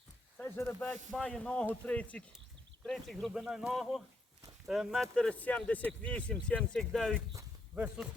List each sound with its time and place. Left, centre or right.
0.4 s speech: left
0.8 s speech: centre
2.8 s speech: centre
3.3 s speech: centre
5.1 s speech: centre
6.6 s speech: centre